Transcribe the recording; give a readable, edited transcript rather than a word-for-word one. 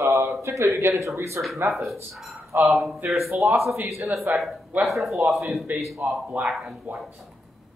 Particularly if you get into research methods, there's philosophies, in effect, Western philosophy is based off black and white.